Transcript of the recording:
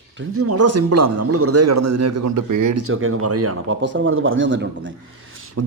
Trinity വളരെ സിമ്പിളാണ്. നമ്മൾ വെറുതെ കിടന്ന് ഇതിനെയൊക്കെ കൊണ്ട് പേടിച്ചൊക്കെ അങ്ങ് പറയുകയാണ്. അപ്പോൾ അപ്പോസ്തലന്മാരത് പറഞ്ഞു തന്നിട്ടുണ്ടെന്നേ.